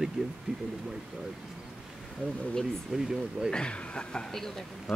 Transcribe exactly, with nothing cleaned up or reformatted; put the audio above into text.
To give people the white card. I don't know, what are you what are you doing with white? They go there.